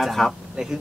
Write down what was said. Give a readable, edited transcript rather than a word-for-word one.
ครับ ในครึ่ง